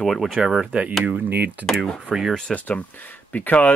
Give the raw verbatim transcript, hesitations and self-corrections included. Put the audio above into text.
Whichever that you need to do for your system, because